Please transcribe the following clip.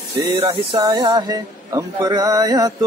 तेरा ही साया है हम पर आया तो।